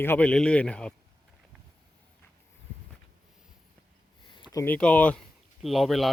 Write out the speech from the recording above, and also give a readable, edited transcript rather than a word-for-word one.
เข้าไปเรื่อยๆนะครับ ตรงนี้ก็ รอเวลา